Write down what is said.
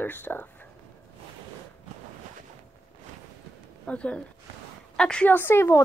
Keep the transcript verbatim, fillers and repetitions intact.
Stuff. Okay. Actually, I'll save all.